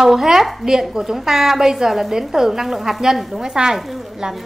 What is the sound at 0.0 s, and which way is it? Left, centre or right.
Speech, centre.